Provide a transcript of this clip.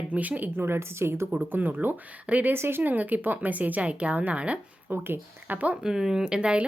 Admission IGNOU ലേഡ്സ് ചെയ്ത് കൊടുക്കുന്നുള്ളൂ. Re registration നിങ്ങൾക്കിപ്പോൾ മെസ്സേജ് അയക്കാവുന്നതാണ്. ഓക്കെ, അപ്പോൾ എന്തായാലും.